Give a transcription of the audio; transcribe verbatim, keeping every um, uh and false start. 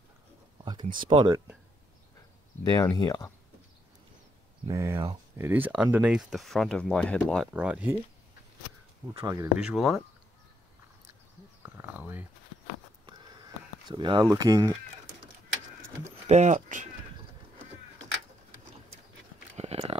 I can spot it down here. Now, it is underneath the front of my headlight right here. We'll try and get a visual on it. Where are we? So we are looking about, where